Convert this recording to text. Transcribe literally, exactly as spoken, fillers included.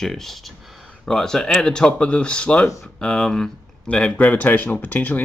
Right, so at the top of the slope, um, they have gravitational potential.